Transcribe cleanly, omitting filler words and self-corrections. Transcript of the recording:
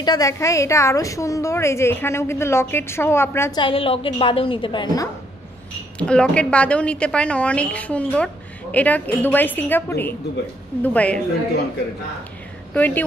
এটা দেখায়, এটা আরো সুন্দর। এই যে এখানেও কিন্তু লকেট সহ, আপনারা চাইলে লকেট বাদেও নিতে পারেন না, লকেট বাদেও নিতে পারেন, অনেক সুন্দর। এটা দুবাই সিঙ্গাপুরি? দুবাইয়ের 21 ক্যারেট।